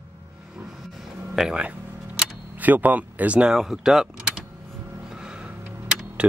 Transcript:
Anyway, fuel pump is now hooked up to